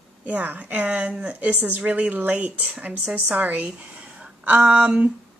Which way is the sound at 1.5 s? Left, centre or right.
Right.